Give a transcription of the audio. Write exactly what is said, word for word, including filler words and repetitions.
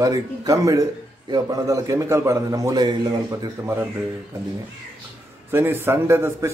ಬಾರಿ ಕಮ್ಮಿಡು ಪಣದಲ್ಲ ಕೆಮಿಕಲ್ ಪಾಡಂದಿನ ಮೂಲೆ ಇಲ್ಲ ಅಲ್ಪ ತಿರ್ತು ಮರಡ್ದು ಕಂದಿನಿ. ಸೊ ಇನಿ ಸಂಡೇದ ಸ್ಪೆಷಲ್.